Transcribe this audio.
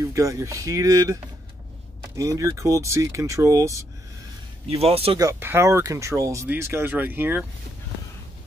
You've got your heated and your cooled seat controls. You've also got power controls, these guys right here.